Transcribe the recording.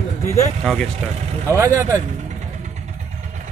ठीक है, okay start. आवाज आता है।